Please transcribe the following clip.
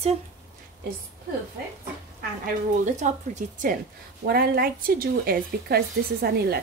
It's perfect, and I rolled it up pretty thin. What I like to do is, because this is an